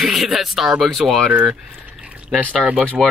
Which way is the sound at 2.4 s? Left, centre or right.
Right.